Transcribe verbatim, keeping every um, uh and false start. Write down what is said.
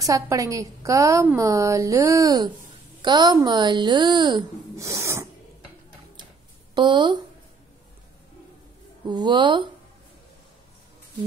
साथ पढ़ेंगे। कमल, कमल। प व।